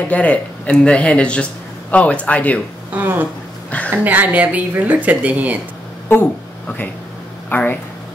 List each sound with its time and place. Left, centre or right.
0.1 s a man's voice: centre
2.9 s speech: right
6.1 s speech: left
7.4 s speech: left